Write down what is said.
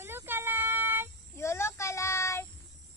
Blue color, yellow color.